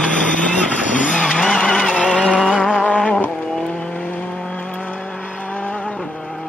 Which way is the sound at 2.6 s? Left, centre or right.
Centre.